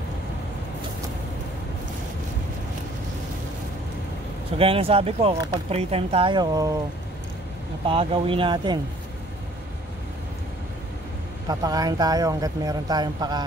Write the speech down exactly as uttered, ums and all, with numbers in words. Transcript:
So gaya ng sabi ko, kapag free time tayo o napakagawin natin, papakain tayo hanggat meron tayong pakain.